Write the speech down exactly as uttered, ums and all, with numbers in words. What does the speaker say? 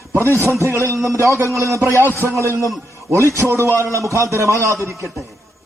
പ്രതിസന്ധികളിൽ നിന്നും രോഗങ്ങളിൽ നിന്നും പ്രയാസങ്ങളിൽ നിന്നും ഒളിച്ചോടുവാനുള്ള മുഖാന്തരമാകാതിരിക്കട്ടെ.